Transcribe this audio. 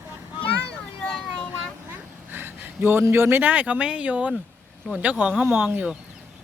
ย่าหนูโยนอะไรนะ โยนโยนไม่ได้เขาไม่ให้โยนหนุนเจ้าของเขามองอยู่